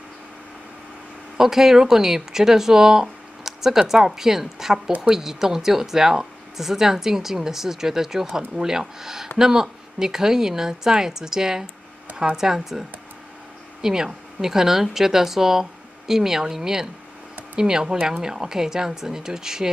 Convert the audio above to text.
OK，如果你觉得说这个照片它不会移动，就只是这样静静的，是觉得就很无聊，那么你可以呢再直接好这样子，1秒，你可能觉得说一秒里面1秒或2秒，OK，这样子你就切。